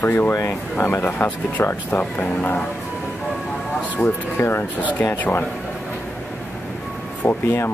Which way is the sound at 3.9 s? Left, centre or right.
Left.